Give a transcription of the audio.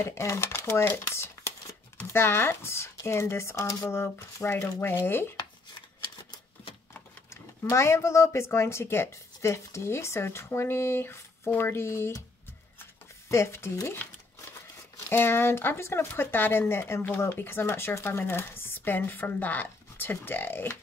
And put that in this envelope right away. My envelope is going to get 50, so 20, 40, 50. And I'm just going to put that in the envelope because I'm not sure if I'm going to spend from that today.